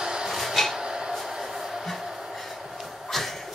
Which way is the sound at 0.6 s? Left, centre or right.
Centre.